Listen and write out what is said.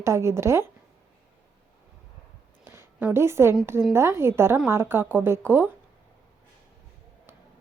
ಆಗಿದ್ದರೆ ನೋಡಿ, ಸೆಂಟ್ರಿಂದ ಈ ಥರ ಮಾರ್ಕ್ ಹಾಕೋಬೇಕು.